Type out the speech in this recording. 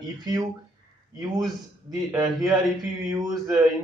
If you use the here, if you use in